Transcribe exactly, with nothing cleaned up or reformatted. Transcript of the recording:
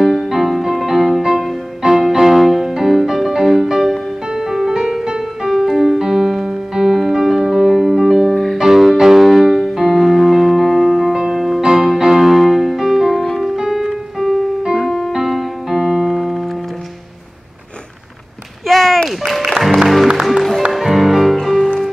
Huh? I did. Yay!